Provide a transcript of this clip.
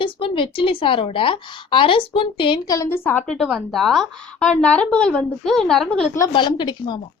Spoon வெற்றிலை சாரோட அரை ஸ்பூன் தேன் கலந்து சாப்பிட்டுட்டு வந்தா நரம்புகளுக்கெல்லாம் பலம் கிடைக்குமாமா.